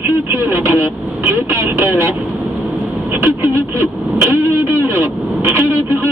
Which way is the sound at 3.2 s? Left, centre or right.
Right.